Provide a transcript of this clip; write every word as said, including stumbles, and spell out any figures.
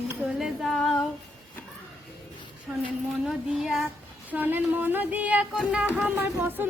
চলে যাও। শোনেন মন দিয়া, শোনেন মন দিয়া, কন্যা আমার পছন্দ।